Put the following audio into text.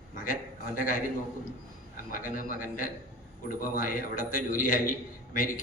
മകൻ അവന്റെ കാര്യം നോക്കുന്നു. ആ മകന് മകന്റെ കുടുംബമായി അവിടുത്തെ ജോലിയായി അമേരിക്ക.